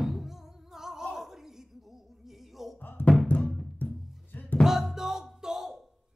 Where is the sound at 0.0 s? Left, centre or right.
Centre.